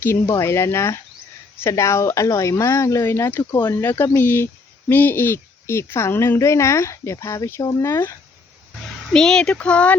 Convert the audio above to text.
กินบ่อยแล้วนะ สะเดาอร่อยมากเลยนะทุกคนแล้วก็มีอีกฝั่งหนึ่งด้วยนะ เดี๋ยวพาไปชมนะ นี่ทุกคน